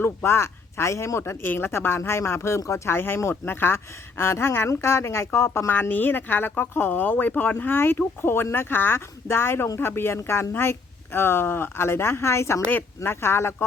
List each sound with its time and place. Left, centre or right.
0.0 s speech: left